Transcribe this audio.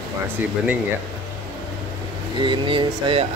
Masih bening ya. Ini saya